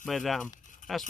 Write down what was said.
But that's